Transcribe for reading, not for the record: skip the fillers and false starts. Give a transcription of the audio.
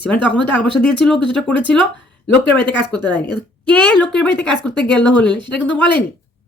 মানে তখন তো টাকা পয়সা দিয়েছিল, কিছুটা করেছিল, লোকের বাড়িতে কাজ করতে দেয়নি। কিন্তু কে লোকের বাড়িতে কাজ করতে গেল হলে সেটা কিন্তু বলেনি।